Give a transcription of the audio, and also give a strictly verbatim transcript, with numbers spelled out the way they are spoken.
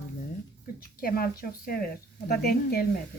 Küçük Kemal çok sever. O da denk gelmedi.